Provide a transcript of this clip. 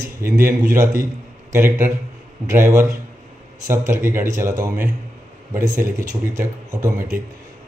Hindi and Gujarati, character, driver, सब तरह की गाड़ी चलाता हूँ मैं, बड़े से लेके छोटी तक, ऑटोमेटिक।